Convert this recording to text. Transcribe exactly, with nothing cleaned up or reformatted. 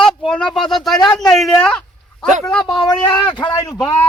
પોના પાછો તર્યા જ નહીં લે. આ પેલા બાવળિયા ખડાઈનું ભા.